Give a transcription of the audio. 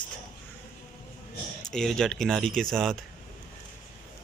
Air jet किनारी के साथ।